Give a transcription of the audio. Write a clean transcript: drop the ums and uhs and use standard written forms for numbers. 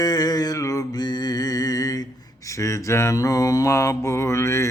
Lobby, সে যেন মা বলে।